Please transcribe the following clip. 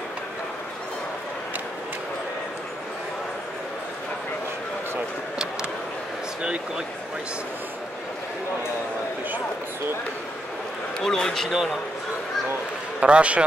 It's very correct price. 1500. All original. Huh? Russian.